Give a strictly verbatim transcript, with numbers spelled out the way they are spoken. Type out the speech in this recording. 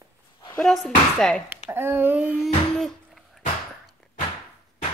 What else did we say? Um.